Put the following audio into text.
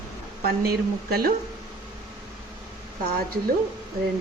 పన్నీర్ ముక్కలు, కాజులు 2.